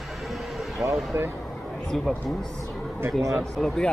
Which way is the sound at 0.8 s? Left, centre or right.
Right.